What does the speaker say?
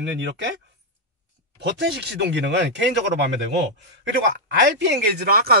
있는 이렇게 버튼식 시동 기능은 개인적으로 마음에 들고, 그리고 RPM 게이지로 아까